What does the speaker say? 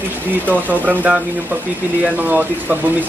Fish dito. Sobrang dami yung pagpipilian mga otits pag bumisita.